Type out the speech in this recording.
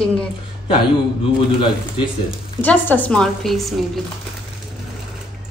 It. Yeah, you would you like to taste it? Just a small piece, maybe.